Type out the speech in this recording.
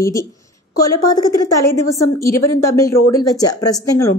രീതി. കൊലപാതകത്തിന് തലേദിവസം ഇരുവരും തമ്മിൽ റോഡിൽ വെച്ച് പ്രശ്നങ്ങളുണ്ടായി.